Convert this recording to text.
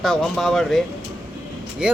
ಒಂಬಾವಡ್ರಿ. ಏನು.